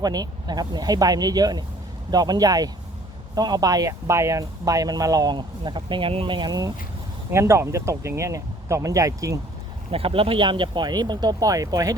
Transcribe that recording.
กว่านี้นะครับเนี่ยให้ใบมันเยอะๆเนี่ยดอกมันใหญ่ ต้องเอาใบอ่ะใบมันมาลองนะครับ ไม่งั้นดอกมันจะตกอย่างเงี้ยเนี่ยดอกมันใหญ่จริง นะครับ แล้วพยายามอย่าปล่อยนี่บางตัวปล่อยให้